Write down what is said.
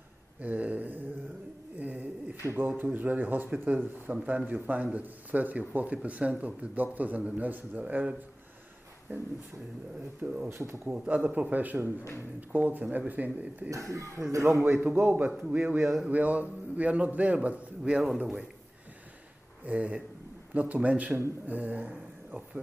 If you go to Israeli hospitals, sometimes you find that 30 or 40% of the doctors and the nurses are Arabs. And also to quote other professions, in courts and everything, it has a long way to go, but we are not there, but we are on the way. Not to mention of